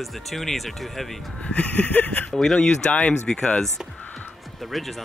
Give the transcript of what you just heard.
The toonies are too heavy. We don't use dimes because the ridges on.